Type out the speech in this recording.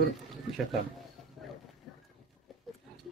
Monsieur Sam.